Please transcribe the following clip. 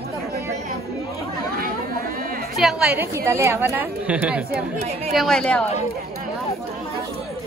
เชียงไว้ได้ขี่ตะแหลวะนะ เชียงไว้แล้ว